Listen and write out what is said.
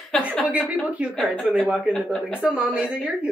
We'll give people cue cards when they walk in the building. So, Mom, these are your cue